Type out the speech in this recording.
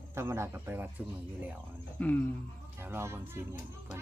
ธรรมดาก็ไปวัดซุมื้ออยู่แล้ว อืม เดี๋ยวรอเบิ่งศีลนี่เพิ่น